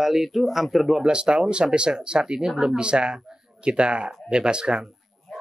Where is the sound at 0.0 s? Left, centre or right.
Centre.